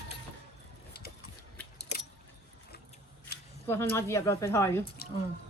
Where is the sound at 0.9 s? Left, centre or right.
Left.